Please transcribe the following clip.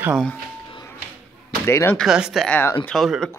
Home. They done cussed her out and told her to